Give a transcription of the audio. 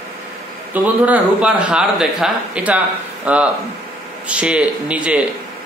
তো বন্ধুরা, রূপার হার দেখা, এটা সে নিজে